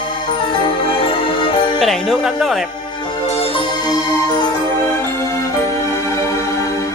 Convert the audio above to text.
Cái đèn nước đánh rất là đẹp.